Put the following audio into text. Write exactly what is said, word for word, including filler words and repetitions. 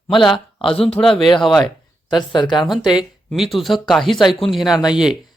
मला अजून थोडा वेळ हवाय. तर सरकार म्हणते, मी तुझं काहीच ऐकून घेणार नाहीये.